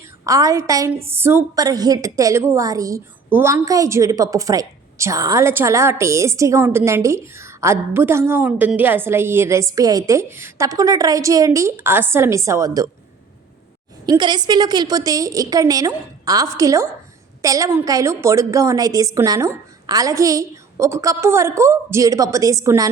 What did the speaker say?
All time super hit తెలుగువారి వంకాయ జీడిపప్పు ఫ్రై చాలా చాలా టేస్టీగా ఉంటుందండి, అద్భుతంగా ఉంటుంది అసలు ఈ రెసిపీ అయితే. తప్పకుండా ట్రై చేయండి, అస్సలు మిస్ అవ్వద్దు. ఇంకా రెసిపీలోకి వెళ్ళిపోతే ఇక్కడ నేను హాఫ్ కిలో తెల్ల వంకాయలు పొడుగ్గా ఉన్నాయి తీసుకున్నాను. అలాగే ఒక కప్పు వరకు జీడిపప్పు తీసుకున్నాను.